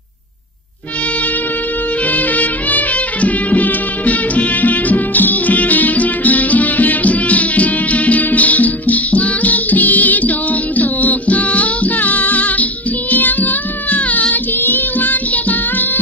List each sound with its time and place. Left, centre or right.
2.0 s music: left
13.1 s child singing: left